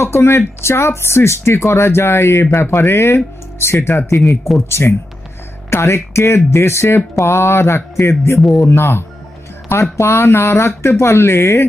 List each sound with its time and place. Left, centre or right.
0.0 s speech: left